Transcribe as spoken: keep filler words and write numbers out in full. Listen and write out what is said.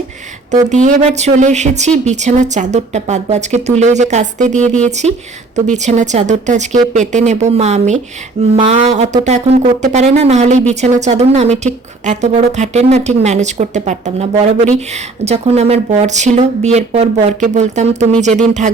তো দিয়ে এবার চলে এসেছি বিছানার চাদরটা পাতবো। আজকে তুলে যে কাচতে দিয়ে দিয়েছি, তো বিছানার চাদরটা আজকে পেতে নেব মা আমি। মা অতটা এখন করতে পারে না, নাহলে এই বিছানার চাদর না আমি ঠিক এত বড় খাটের না ঠিক ম্যানেজ করতে পারতাম না। বরাবরই যখন আমার বর ছিল, বিয়ের পর বরকে বলতাম তুমি যেদিন থাকবে।